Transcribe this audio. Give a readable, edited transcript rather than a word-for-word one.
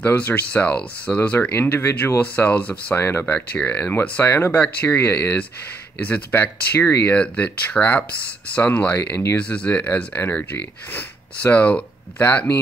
Those are cells. So those are individual cells of cyanobacteria. And what cyanobacteria is, is it's bacteria that traps sunlight and uses it as energy. So that means